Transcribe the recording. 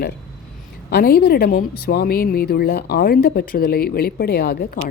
அனைவரிடமும் சுவாமியின் மீதுள்ள ஆழ்ந்த பற்றுதலை வெளிப்படையாக காண.